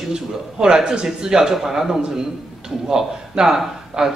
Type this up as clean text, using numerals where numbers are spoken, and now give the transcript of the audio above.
清楚了。后来这些资料就把它弄成图哈，那。